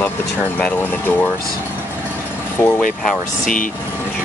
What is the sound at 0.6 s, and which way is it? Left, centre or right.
Speech, left.